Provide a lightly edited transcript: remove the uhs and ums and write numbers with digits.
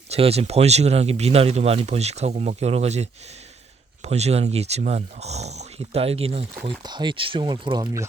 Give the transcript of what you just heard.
제가 지금 번식을 하는 게 미나리도 많이 번식하고 막 여러 가지 번식하는 게 있지만 이 딸기는 거의 타의 추종을 불허합니다.